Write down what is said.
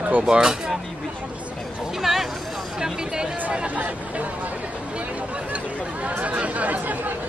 Bar.